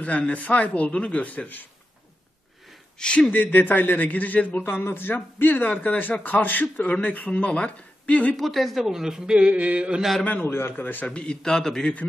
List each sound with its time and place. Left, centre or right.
0.0 s speech: left
3.0 s speech: centre
3.5 s speech: left
4.6 s speech: left
8.4 s a man's voice: centre
9.5 s mantra: right
10.4 s a man's voice: left
11.1 s a man's voice: centre